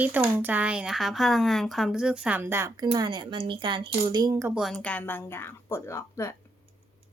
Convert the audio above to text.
ที่ตรงใจนะคะ พลังงานความรู้สึกสามดาบขึ้นมาเนี่ย มันมีการ healing กระบวนการบางอย่างปลดล็อกด้วย